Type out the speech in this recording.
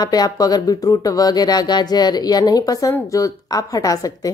यहाँ पे आपको अगर बीटरूट वगैरह, गाजर या नहीं पसंद जो आप हटा सकते हैं।